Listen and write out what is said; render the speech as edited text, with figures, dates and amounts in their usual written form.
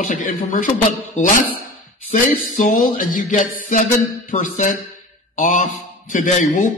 Like an infomercial, but let's say sold and you get 7% off today. We'll